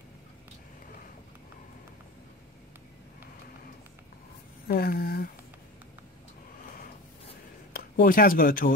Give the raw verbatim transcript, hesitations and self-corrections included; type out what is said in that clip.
Uh, well, it has got a torch.